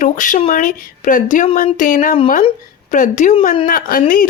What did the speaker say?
રુક્ષ્મણી, પ્રદ્યુમન તેના મન, પ્રદ્યુમનના.